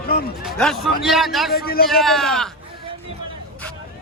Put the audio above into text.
10 રૂપિયા, 10 રૂપિયા.